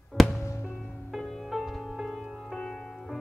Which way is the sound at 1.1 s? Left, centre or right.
Centre.